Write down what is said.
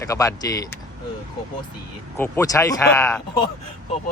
แล้วก็บ้านจี เออโคโพสี โคกโพชัยค่ะ โคโพ